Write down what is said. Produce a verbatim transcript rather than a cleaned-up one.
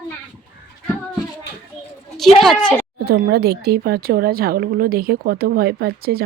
কি খাচ্ছে? তো তোমরা দেখতেই পাচ্ছ ওরা ছাগলগুলো দেখে কত ভয় পাচ্ছে।